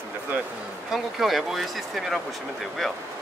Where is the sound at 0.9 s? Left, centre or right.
Centre.